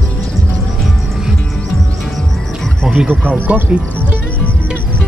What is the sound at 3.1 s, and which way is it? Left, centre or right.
Speech, right.